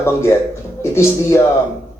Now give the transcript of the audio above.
Nabanggit, it is the